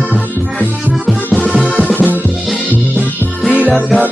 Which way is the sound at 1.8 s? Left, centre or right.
Right.